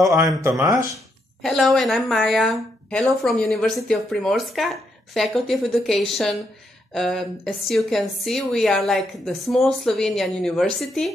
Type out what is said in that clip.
I'm Tomaž. Hello, and I'm Maya. Hello from University of Primorska, Faculty of Education. As you can see, we are like the small Slovenian university.